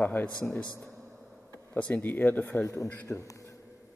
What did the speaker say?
Verheißen ist, das in die Erde fällt und stirbt.